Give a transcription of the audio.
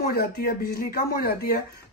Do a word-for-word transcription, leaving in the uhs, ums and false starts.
हो जाती है, बिजली कम हो जाती है।